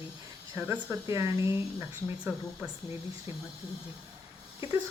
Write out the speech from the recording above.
सरस्वती आणि लक्ष्मीचं रूप असलेली श्रीमतीजी किती.